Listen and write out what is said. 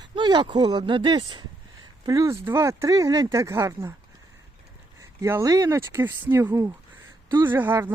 Ну як холодно, десь плюс 2-3, глянь, так гарно. Ялиночки в снігу. Дуже гарно.